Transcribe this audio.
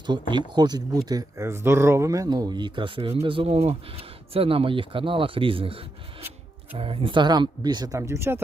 І хочуть бути здоровими, ну і красивими, безумовно. Це на моїх каналах різних. Інстаграм більше там дівчата.